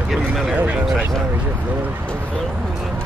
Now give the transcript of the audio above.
Get in the middle here.